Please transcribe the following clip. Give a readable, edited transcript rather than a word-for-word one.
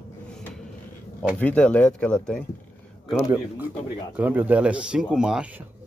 Ó, vida elétrica ela tem. Câmbio, amigo, muito obrigado. Câmbio dela é 5 marchas.